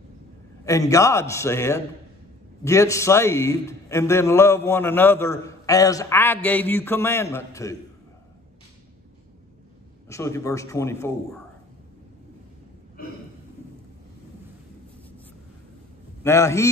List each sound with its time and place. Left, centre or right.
0.7 s a man's voice: centre
10.0 s a man's voice: centre
13.0 s a sound: left
16.3 s a man's voice: centre